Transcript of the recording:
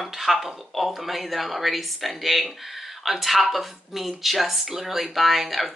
On top of all the money that I'm already spending, on top of me just literally buying a